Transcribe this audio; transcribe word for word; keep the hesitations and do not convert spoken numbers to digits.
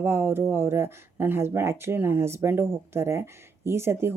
ಅವರು ಅವರ ನನ್ನ ಹಸ್ಬೆಂಡ್, ಆ್ಯಕ್ಚುಲಿ ನನ್ನ ಹಸ್ಬೆಂಡು ಹೋಗ್ತಾರೆ ಈ ಸತಿ.